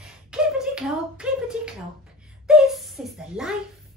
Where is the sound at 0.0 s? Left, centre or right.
Centre.